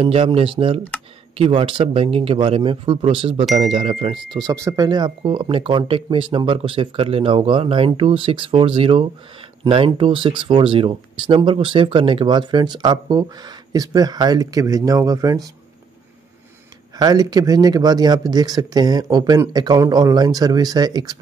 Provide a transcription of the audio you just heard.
Punjab national की WhatsApp banking के बारे में फुल प्रोसेस बताने जा रहे हैं फ्रेंड्स। तो सबसे पहले आपको अपने कॉन्टैक्ट में इस नंबर को सेव कर लेना होगा, 9264092640। इस नंबर को सेव करने के बाद फ्रेंड्स आपको इस पर हाई लिख के भेजना होगा। फ्रेंड्स हाई लिख के भेजने के बाद यहाँ पे देख सकते हैं open account online service है,